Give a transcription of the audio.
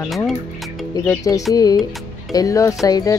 ఇది వచ్చేసి yellow sided.